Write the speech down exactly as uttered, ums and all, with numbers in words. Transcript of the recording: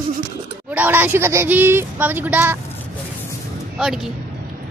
गुड्डा उड़ाना शुरू करते हैं जी बाबा जी, गुड्डा उड़ गई।